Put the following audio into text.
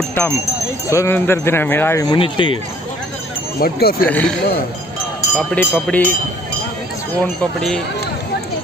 கூட்டம் சுதந்திர தின விழாவை முன்னிட்டு மட் காஃபியா குடிக்குமா? பப்படி பப்படி சோன் பப்படி.